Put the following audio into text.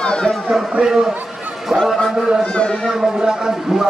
Adventure trail, balapan trail dan sebagainya menggunakan dua.